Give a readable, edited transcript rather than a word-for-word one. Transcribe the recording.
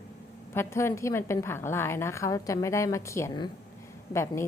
Pattern ที่มันเป็นผังลายนะเขาจะไม่ได้มาเขียน แบบนี้